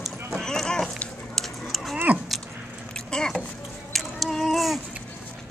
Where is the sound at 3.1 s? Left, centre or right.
Centre.